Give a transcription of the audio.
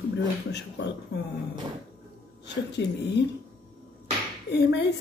Cobriu com chocolate, com chantilly. E mas